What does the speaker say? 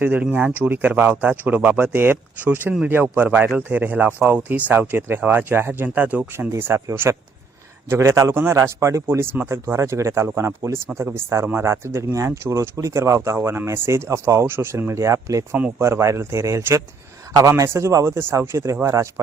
દરમિયાન ચોરી કરવા આવતા ચોરો બાબતે સોશિયલ મીડિયા ઉપર વાયરલ થઈ રહેલા અફવાઓથી સાવચેત રહેવા જાહેર જનતા જોગ સંદેશ આપ્યો છે. ઝઘડિયા તાલુકાના રાજપારડી પોલીસ મથક દ્વારા ઝઘડિયા તાલુકાના પોલીસ મથક વિસ્તારોમાં રાત્રિ દરમિયાન ચોરો ચોરી કરવા આવતા હોવાના મેસેજ, અફવાઓ social media platform ઉપર વાયરલ થઈ રહેલ છે. આવા મેસેજો બાબતે સાવચેત રહેવા રાજપારડી.